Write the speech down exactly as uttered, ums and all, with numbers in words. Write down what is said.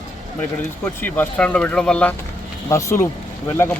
మరి ఇక్కడ తీసుకొచ్చి బస్ స్టాండ్లో పెట్టడం వల్ల బస్సులు వెళ్ళక.